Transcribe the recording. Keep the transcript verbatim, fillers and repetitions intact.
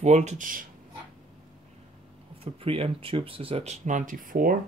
Voltage of the preamp tubes is at ninety-four.